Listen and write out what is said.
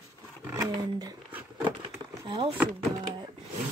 And I also got